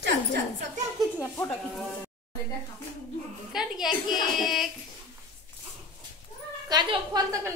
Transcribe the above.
चल चल चल, खींचिए फोटो खींचिए। कट गया केक। काजो खोल तक।